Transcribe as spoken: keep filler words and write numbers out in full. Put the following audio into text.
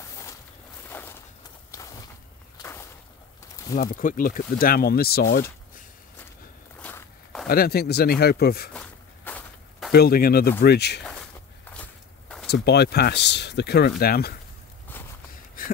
We'll have a quick look at the dam on this side. I don't think there's any hope of building another bridge to bypass the current dam.